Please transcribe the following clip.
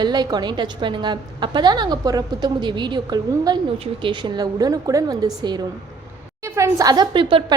Bell ஐக்கானையும் touch பண்ணுங்கள். அப்போ தான் நாங்கள் போடுற புத்த புதிய வீடியோக்கள் உங்கள் நோட்டிஃபிகேஷனில் உடனுக்குடன் வந்து சேரும். ஃப்ரெண்ட்ஸ், அதை ப்ரிப்பேர்.